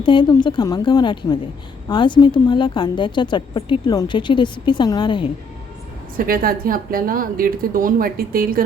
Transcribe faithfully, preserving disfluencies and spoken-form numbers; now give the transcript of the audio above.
आहे तुमचं खमंग मराठीमध्ये. आज मी तुम्हाला कांद्याच्या चटपटीत लोणच्याची रेसिपी सांगणार आहे. सगळ्यात आधी आपल्याला दीड ते दोन वाटी तेल.